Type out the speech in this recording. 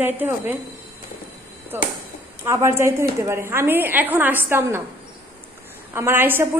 যাইতে হবে, তো আবার যাইতে হইতে পারে। আমি এখন আসতাম না, আমার আয়শাপুর।